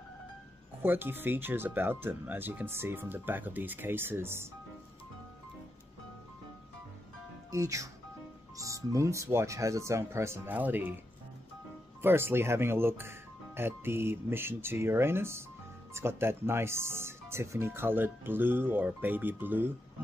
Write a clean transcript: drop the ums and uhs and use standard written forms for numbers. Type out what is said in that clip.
Quirky features about them, as you can see from the back of these cases. Each MoonSwatch has its own personality. Firstly, having a look at the Mission to Uranus, it's got that nice Tiffany colored blue or baby blue.